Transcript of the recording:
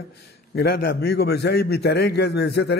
Gran amigo, me decía, ay, mi tarengas, me decía.